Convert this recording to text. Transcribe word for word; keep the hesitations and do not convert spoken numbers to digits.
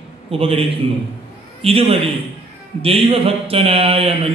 ഉപകരിക്കുന്നു. ഇതുവഴി ദൈവഭക്തനായ.